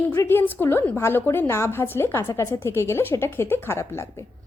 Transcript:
ইনগ্রিডিয়েন্টসগুলো ভালো করে না ভাজলে কাঁচা কাঁচা থেকে গেলে সেটা খেতে খারাপ লাগবে।